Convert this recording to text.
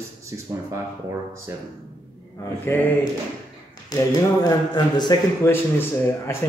6.5 or 7. Okay. Yeah, and the second question is, I think.